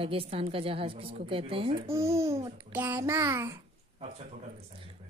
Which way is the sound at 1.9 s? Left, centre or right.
Centre.